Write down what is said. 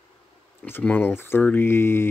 It's a model 30.